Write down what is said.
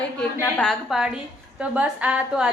કેકના ભાગ પાડી. તો બસ આ તો.